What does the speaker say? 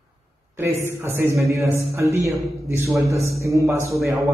3 a 6 medidas al día, disueltas en un vaso de agua.